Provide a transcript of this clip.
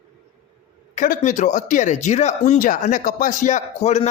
ખેડૂત મિત્રો, અત્યારે જીરા, ઊંઝા અને કપાસિયા ખોળના.